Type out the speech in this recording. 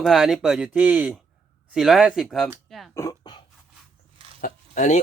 พานี่เปิดอยู่ที่ 450 ครับ จ้ะ อันนี้